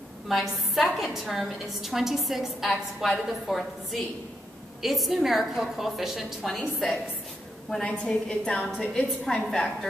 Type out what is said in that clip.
My second term is 26x y to the fourth z. Its numerical coefficient 26, when I take it down to its prime factor,